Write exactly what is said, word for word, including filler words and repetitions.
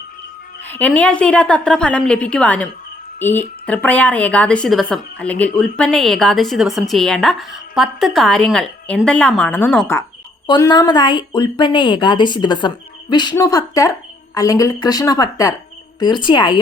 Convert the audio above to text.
എണ്ണിയാൽ തീരാത്ത അത്ര ഫലം ലഭിക്കുവാനും ഈ തൃപ്രയാർ ഏകാദശി ദിവസം അല്ലെങ്കിൽ ഉൽപ്പന്ന ഏകാദശി ദിവസം ചെയ്യേണ്ട പത്ത് കാര്യങ്ങൾ എന്തെല്ലാമാണെന്ന് നോക്കാം. ഒന്നാമതായി, ഉൽപ്പന്ന ഏകാദശി ദിവസം വിഷ്ണു ഭക്തർ അല്ലെങ്കിൽ കൃഷ്ണ ഭക്തർ തീർച്ചയായും.